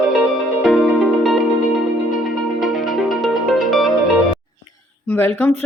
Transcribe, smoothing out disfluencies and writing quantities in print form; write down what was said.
Welcome.